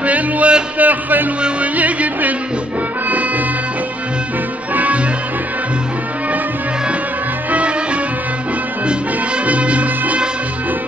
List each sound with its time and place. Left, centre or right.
0.0 s music: right
0.7 s speech: right
1.6 s music: right
4.7 s music: right
7.5 s music: right
9.5 s music: right